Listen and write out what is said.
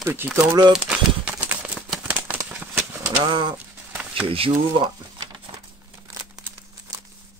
Petite enveloppe. Voilà, que j'ouvre.